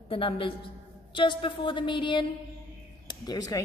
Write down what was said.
The numbers just before the median, there's going